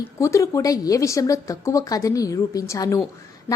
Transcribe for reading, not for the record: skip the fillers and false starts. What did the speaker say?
కూతురు కూడా ఏ విషయంలో తక్కువ కాదని నిరూపించాను.